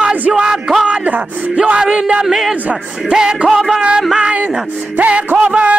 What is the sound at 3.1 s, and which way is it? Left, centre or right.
Speech, centre.